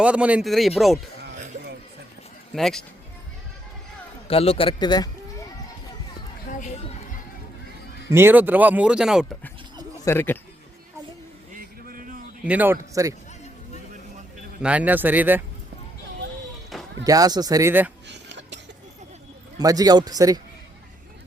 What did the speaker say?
ದ್ರವದ ಮುಂದೆ ನಿಂತಿದ್ರೆ ಇಬ್ಬರು ಔಟ್. ನೆಕ್ಸ್ಟ್, ಕಲ್ಲು ಕರೆಕ್ಟ್ ಇದೆ. ನೀರು, ದ್ರವ, ಮೂರು ಜನ ಔಟ್. ಸರಿ ಕಡೆ ನೀನು ಔಟ್. ಸರಿ. ನಾಣ್ಯ ಸರಿ ಇದೆ. ಗ್ಯಾಸ್ ಸರಿ ಇದೆ. ಮಜ್ಜಿಗೆ ಔಟ್. ಸರಿ.